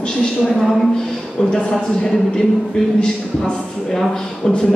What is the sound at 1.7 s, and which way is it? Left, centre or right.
Speech, centre.